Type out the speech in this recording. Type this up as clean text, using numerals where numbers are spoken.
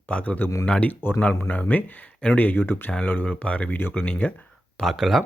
பார்க்குறதுக்கு முன்னாடி ஒரு நாள் முன்னாடியுமே என்னுடைய யூடியூப் சேனலில் ஒளிபரப்பாகிற வீடியோக்கள் நீங்கள் பார்க்கலாம்.